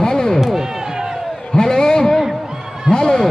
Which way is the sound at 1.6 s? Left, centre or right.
Left.